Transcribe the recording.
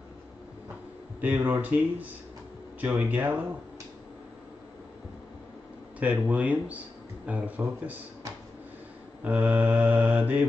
David Ortiz, Joey Gallo, Ted Williams, out of focus. Dave